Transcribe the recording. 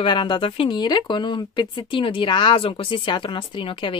Dove era andata a finire con un pezzettino di raso, un qualsiasi altro nastrino che avete.